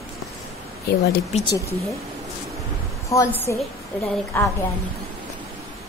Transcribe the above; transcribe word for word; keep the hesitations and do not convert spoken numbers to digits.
ये वाली पीछे की है, हॉल से डायरेक्ट आगे आने का।